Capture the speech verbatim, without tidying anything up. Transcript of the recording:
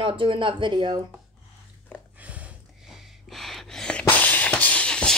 Not doing that video.